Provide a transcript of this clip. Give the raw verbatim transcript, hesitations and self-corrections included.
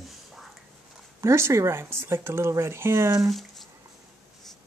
Nursery rhymes, like the Little Red Hen.